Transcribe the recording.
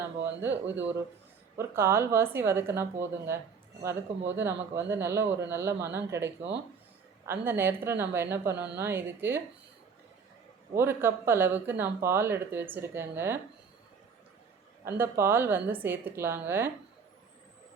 நம்ம வந்து இது ஒரு கால்வாசி வதக்குனா போதுங்க. வதக்கும் போது நமக்கு வந்து நல்ல ஒரு நல்ல மணம் கிடைக்கும். அந்த நேரத்தில் நம்ம என்ன பண்ணணும்னா, இதுக்கு ஒரு கப் அளவுக்கு நான் பால் எடுத்து வச்சுருக்கேங்க. அந்த பால் வந்து சேர்த்துக்கலாங்க.